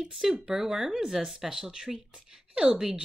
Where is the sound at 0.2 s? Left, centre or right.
Centre.